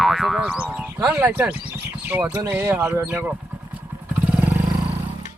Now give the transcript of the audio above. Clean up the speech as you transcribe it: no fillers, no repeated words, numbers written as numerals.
છે ને લાયસન્સ તો વાંધો નહીં, એ સારું, નીકળો.